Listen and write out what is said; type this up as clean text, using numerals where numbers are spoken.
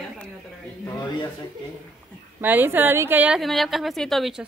Y todavía sé que. Me dice David que ya le tiene ya el cafecito, bichos.